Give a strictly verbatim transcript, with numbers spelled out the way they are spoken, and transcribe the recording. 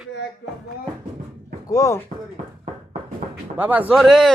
কো বাবা জোরে।